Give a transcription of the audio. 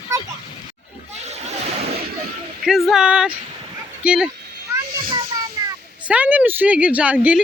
Hadi. Kızlar gelin. Ben de babam abi. Sen de mi suya gireceksin? Gelin.